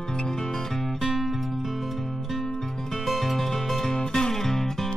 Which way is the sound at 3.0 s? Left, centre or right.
Centre.